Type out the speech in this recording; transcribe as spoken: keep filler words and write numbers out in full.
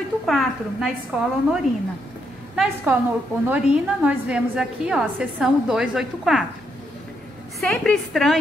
Quatro, na Escola Honorina. Na Escola Honorina, nós vemos aqui, ó, seção duzentos e oitenta e quatro. Sempre estranho.